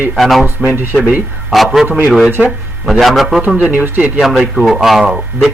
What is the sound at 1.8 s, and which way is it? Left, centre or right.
Speech, right.